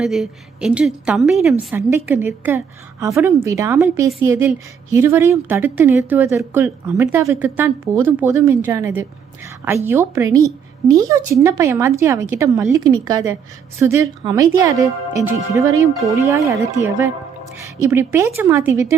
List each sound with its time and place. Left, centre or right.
0.0 s a woman's voice: centre
17.8 s a woman's voice: centre